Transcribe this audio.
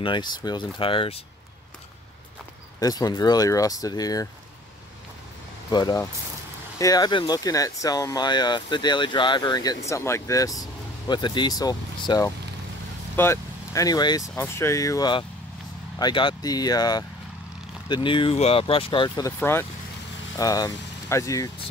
Nice wheels and tires. This one's really rusted here. But yeah, I've been looking at selling my the daily driver and getting something like this with a diesel. So, but anyways, I'll show you. I got the new brush guard for the front. As you